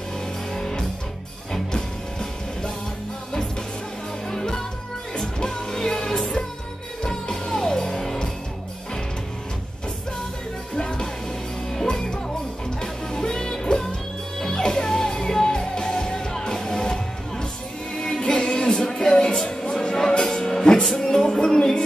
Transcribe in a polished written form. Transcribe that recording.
It's an open.